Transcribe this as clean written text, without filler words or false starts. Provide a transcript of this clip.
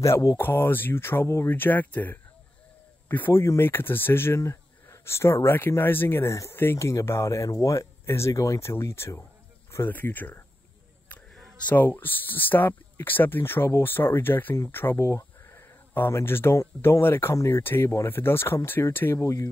That will cause you trouble, reject it. Before you make a decision, start recognizing it and thinking about it and what is it going to lead to for the future. So stop accepting trouble, start rejecting trouble, and just don't let it come to your table. And if it does come to your table, you